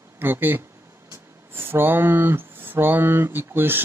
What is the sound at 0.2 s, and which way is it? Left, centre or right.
Speech, right.